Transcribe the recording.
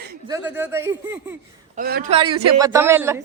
જોતો જોતો હવે અઠવાડિયું છે, પણ તમે.